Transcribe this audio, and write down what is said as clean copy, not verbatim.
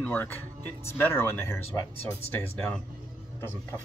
Work. It's better when the hair is wet, so it stays down. It doesn't puff.